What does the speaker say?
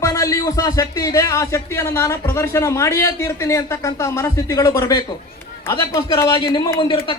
ನಲ್ಲಿಯೂ ಸಹ ಶಕ್ತಿ ಇದೆ, ಆ ಶಕ್ತಿಯನ್ನು ನಾನು ಪ್ರದರ್ಶನ ಮಾಡಿಯೇ ತೀರ್ತೀನಿ ಅಂತಕ್ಕಂಥ ಮನಸ್ಥಿತಿಗಳು ಬರಬೇಕು. ಅದಕ್ಕೋಸ್ಕರವಾಗಿ ನಿಮ್ಮ ಮುಂದಿರತಕ್ಕ.